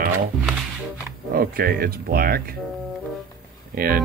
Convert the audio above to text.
Okay, it's black. And